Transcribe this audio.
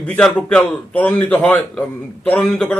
বিচার প্রক্রিয়া ত্বরান্বিত হয়, ত্বরান্বিত করার।